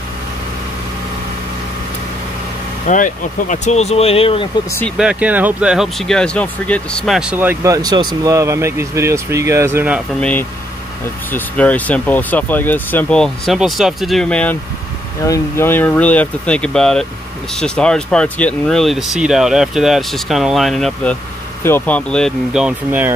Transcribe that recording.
All right, I'm gonna put my tools away here. We're gonna put the seat back in. I hope that helps you guys. Don't forget to smash the like button, show some love. I make these videos for you guys. They're not for me. It's just very simple. Stuff like this, simple, simple stuff to do, man. You don't even really have to think about it. It's just the hardest part's getting really the seat out. After that, it's just kind of lining up the fuel pump lid and going from there.